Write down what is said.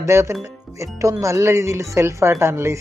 അദ്ദേഹത്തിന്റെ ഏറ്റവും നല്ല രീതിയിൽ സെൽഫായിട്ട് അനലൈസ്.